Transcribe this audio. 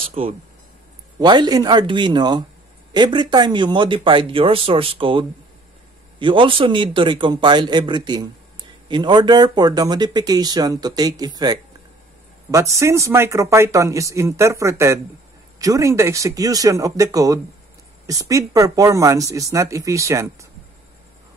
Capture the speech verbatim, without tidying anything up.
Code. While in Arduino, every time you modified your source code, you also need to recompile everything in order for the modification to take effect. But since MicroPython is interpreted during the execution of the code, speed performance is not efficient.